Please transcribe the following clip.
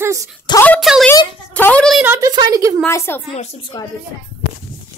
Totally, totally not just trying to give myself more subscribers.